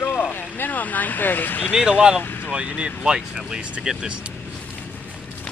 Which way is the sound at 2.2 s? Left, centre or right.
Left.